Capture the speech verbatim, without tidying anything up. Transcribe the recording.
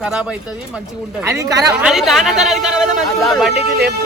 ఖరాబ్ అవుతుంది, మంచిగా ఉంటది. అది ఖరాబ్, అది దానంతట అది ఖరాబ్ అయితే మంచిగా ఉంటది. బండికి లేపు.